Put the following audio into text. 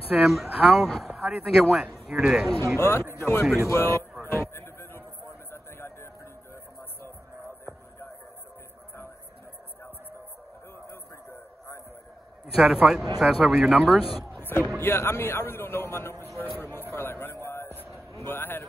Sam, how do you think it went here today? I think it went pretty well. Individual performance, I think I did pretty good for myself. You know, I was able to get out here and showcase my talents, you know, for the scouts and stuff. So it was pretty good. I enjoyed it. You satisfied with your numbers? Yeah, I mean, I really don't know what my numbers were for the most part, like running wise, but I had a